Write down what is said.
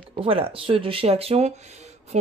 Voilà, ceux de chez Action font